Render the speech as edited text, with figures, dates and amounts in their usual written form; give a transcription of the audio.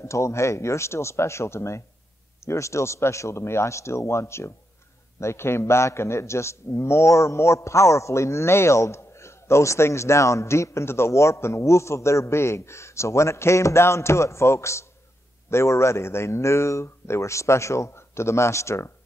And told them, hey, you're still special to me. You're still special to me. I still want you. They came back and it just more and more powerfully nailed those things down deep into the warp and woof of their being. So when it came down to it, folks, they were ready. They knew they were special to the Master.